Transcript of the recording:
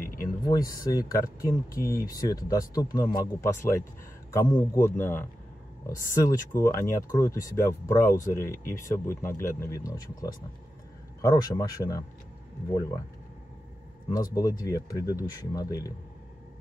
Инвойсы, картинки, все это доступно. Могу послать кому угодно ссылочку, они откроют у себя в браузере, и все будет наглядно видно. Очень классно. Хорошая машина Volvo. У нас было две предыдущие модели.